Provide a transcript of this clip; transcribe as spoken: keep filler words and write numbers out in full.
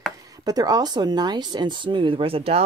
But they're also nice and smooth, whereas a doll